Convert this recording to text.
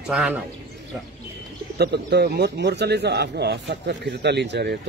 चाहना हो। त मोर्चाले चाहिँ आफ्नो हस्ताक्षर फिर्ता लिन्छ अरे।